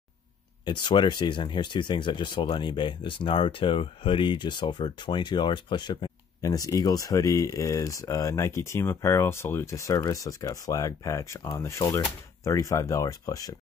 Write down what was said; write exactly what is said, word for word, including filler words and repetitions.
It's sweater season. Here's two things that just sold on eBay. This Naruto hoodie just sold for twenty-two dollars plus shipping. And this Eagles hoodie is uh, Nike Team Apparel, salute to service. So it's got a flag patch on the shoulder, thirty-five dollars plus shipping.